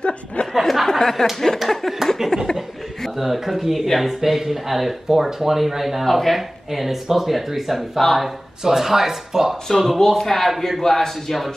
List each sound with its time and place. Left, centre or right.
0.5 s a sound: centre
3.2 s speech: centre
9.7 s speech: centre